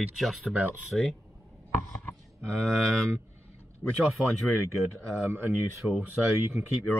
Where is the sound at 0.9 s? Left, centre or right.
Centre.